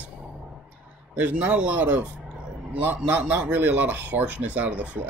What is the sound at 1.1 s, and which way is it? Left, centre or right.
Speech, right.